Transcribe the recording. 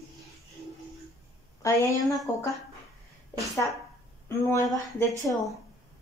Ahí hay una coca. Está nueva. De hecho,